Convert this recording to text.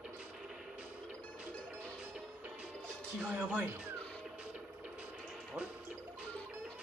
引きがやばいな。あれ？